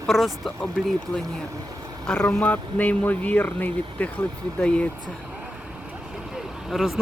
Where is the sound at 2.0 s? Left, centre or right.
Centre.